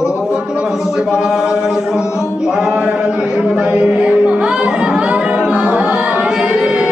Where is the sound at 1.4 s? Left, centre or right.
Centre.